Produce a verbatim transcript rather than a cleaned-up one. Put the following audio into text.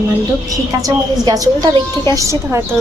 আমার লক্ষ্মী কাঁচামরিচ গাছ উল্টা দিক থেকে আসছে, তো হয়তো।